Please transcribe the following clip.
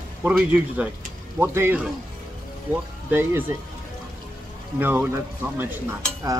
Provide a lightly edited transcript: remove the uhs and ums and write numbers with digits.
What do we do today? What day is it? What day is it? No, let's not mention that.